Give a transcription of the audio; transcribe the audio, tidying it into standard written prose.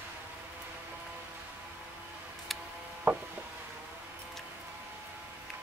(no speech)